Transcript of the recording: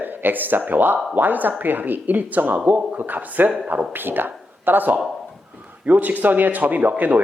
X좌표와 Y좌표의 합이 일정하고 그 값은 바로 B다. 따라서 요 직선 위에 점이 몇 개 놓여?